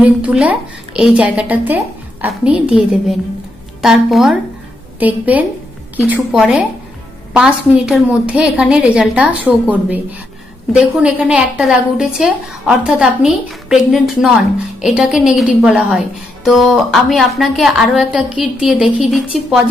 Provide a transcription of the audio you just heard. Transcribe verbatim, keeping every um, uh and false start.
তুলে এই জায়গাটাতে আপনি দিয়ে দেবেন। তারপর দেখবেন কিছু পরে পাঁচ মিনিটের মধ্যে এখানে রেজাল্টটা শো করবে। দেখুন, এখানে একটা দাগ উঠেছে, অর্থাৎ আপনি প্রেগনেন্ট নন, এটাকে নেগেটিভ বলা হয়। তো আমি আপনাকে আরও একটা কিট দিয়ে দেখিয়ে দিচ্ছি।